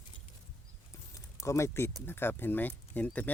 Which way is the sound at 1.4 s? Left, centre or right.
Left.